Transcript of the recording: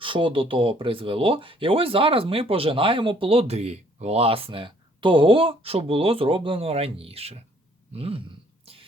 Що до того призвело, і ось зараз ми пожинаємо плоди, власне, того, що було зроблено раніше.